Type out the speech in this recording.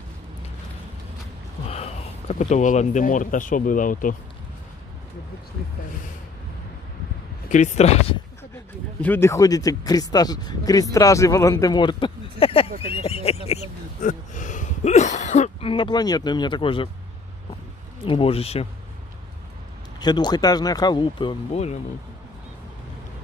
Как ото Волан-де-Морта, что было ото? Крестраж. Люди ходят как крестражи Волан-де-Морта. Конечно, инопланетные. Инопланетный у меня такой же убожище. Еще двухэтажная халупы, он, боже мой.